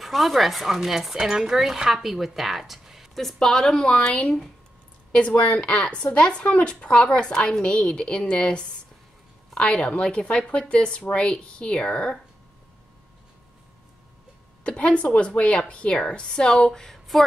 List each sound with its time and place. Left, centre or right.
0.0 s a woman's voice: centre
14.6 s a woman's voice: left; by 17.2 s centre